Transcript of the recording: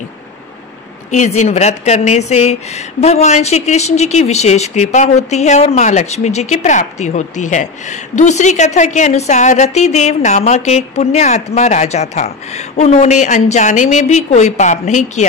इस दिन व्रत करने से भगवान श्री कृष्ण जी की विशेष कृपा होती है और माँ लक्ष्मी जी की प्राप्ति होती है। दूसरी कथा के अनुसार रतिदेव नामक एक पुण्य आत्मा राजा था। उन्होंने अनजाने में भी कोई पाप नहीं किया।